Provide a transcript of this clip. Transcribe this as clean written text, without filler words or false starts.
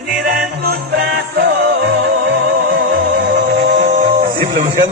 En tus brazos. Siempre buscando.